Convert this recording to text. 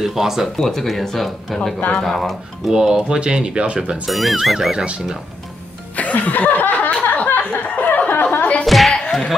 花色。我这个颜色跟那个会搭吗？我会建议你不要选粉色，因为你穿起来会像新郎。谢谢。